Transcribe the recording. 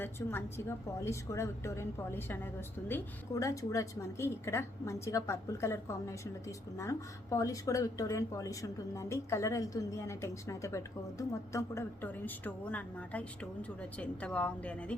మంచిగా పాలిష్ కూడా Victorian polish అనేది వస్తుంది కూడా చూడొచ్చు. మనకి ఇక్కడ మంచిగా పర్పుల్ కలర్ కాంబినేషన్లో తీసుకున్నాను. పాలిష్ కూడా విక్టోరియన్ పాలిష్ ఉంటుందండి. కలర్ వెళ్తుంది అనే టెన్షన్ అయితే పెట్టుకోవద్దు. మొత్తం కూడా విక్టోరియన్ స్టోన్ అనమాట. ఈ స్టోన్ చూడొచ్చు ఎంత బాగుంది అనేది.